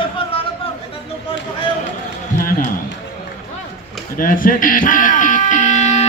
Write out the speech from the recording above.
Time out. And that's it. Time out.